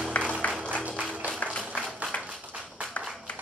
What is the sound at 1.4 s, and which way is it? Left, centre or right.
Music, left.